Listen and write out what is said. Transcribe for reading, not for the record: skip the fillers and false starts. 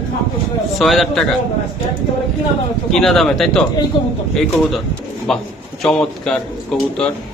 মাত্র 6000। 6000 টাকা। আজকে একেবারে কিনা দামে। কিনা দামে, তাই তো? এই কবুতর। এই কবুতর, বাহ, চমৎকার কবুতর।